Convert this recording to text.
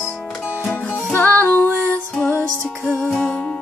Have fun with what's to come.